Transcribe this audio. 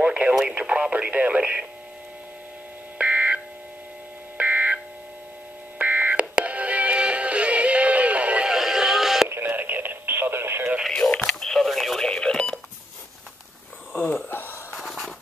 Or can lead to property damage. Connecticut, Southern Fairfield, Southern New Haven.